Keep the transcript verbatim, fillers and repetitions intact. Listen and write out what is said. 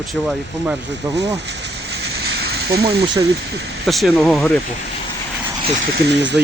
Почиває, помер вже давно. По-моєму, ще від пташиного грипу. Щось таке мені здається.